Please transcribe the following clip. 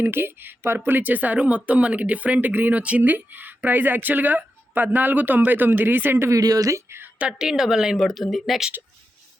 దీనికి పర్పుల్ ఇచ్చేసారు. మొత్తం మనకి డిఫరెంట్ గ్రీన్ వచ్చింది. ప్రైస్ యాక్చువల్గా 1499, రీసెంట్ వీడియోది 1399 పడుతుంది. నెక్స్ట్.